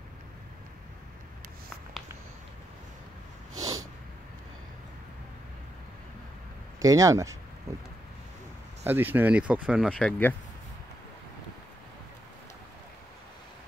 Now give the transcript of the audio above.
Kényelmes? Ez is nőni fog fönn a segge.